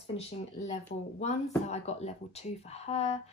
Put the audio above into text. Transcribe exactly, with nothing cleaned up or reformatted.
Finishing level one, so I got level two for her.